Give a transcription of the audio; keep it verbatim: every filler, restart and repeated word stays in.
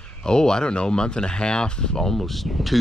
Oh, I don't know, a month and a half, almost two.